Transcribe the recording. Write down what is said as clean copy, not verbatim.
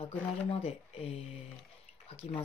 なくなるまで、かき混